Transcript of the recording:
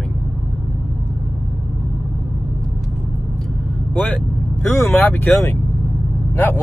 What? Who am I becoming? Not